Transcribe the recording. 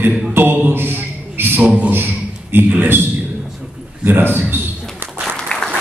Todos somos Iglesia. Gracias.